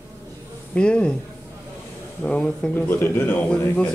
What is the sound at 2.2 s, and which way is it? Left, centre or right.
Speech, centre.